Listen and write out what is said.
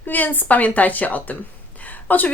Więc pamiętajcie o tym. Oczywiście.